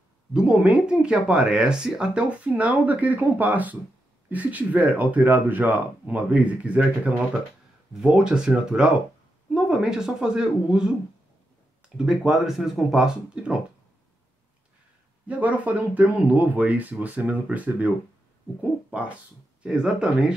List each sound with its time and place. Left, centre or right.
0.3 s speech: centre
11.8 s a sound: centre
12.3 s speech: centre
15.2 s speech: centre